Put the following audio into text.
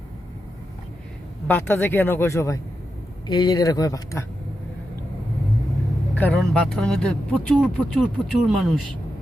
বাতা যে কেন কয় সবাই, এই যে এটা কয় বাতা, কারণ বাতার মধ্যে প্রচুর প্রচুর প্রচুর মানুষ।